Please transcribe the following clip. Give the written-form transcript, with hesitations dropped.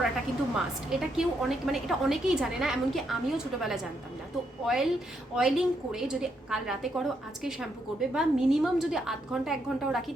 করাটা কিন্তু মাস্ট। এটা কেউ অনেক মানে এটা অনেকেই জানে না, এমনকি আমিও ছোটোবেলায় জানতাম না। তো অয়েলিং করে যদি কাল রাতে করো, আজকে শ্যাম্পু করবে, বা মিনিমাম যদি আধ ঘন্টা এক ঘন্টাও রাখি।